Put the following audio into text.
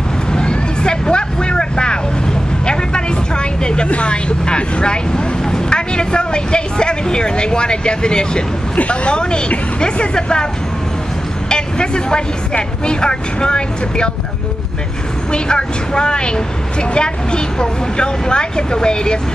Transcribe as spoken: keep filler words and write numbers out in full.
He said what we're about, everybody's trying to define us, right? I mean, it's only day seven here and they want a definition. Baloney, this is about, and this is what he said, we are trying to build a movement. We are trying to get people who don't like it the way it is.